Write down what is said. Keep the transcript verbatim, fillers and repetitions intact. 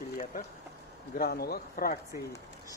Пеллетах, гранулах, фракции.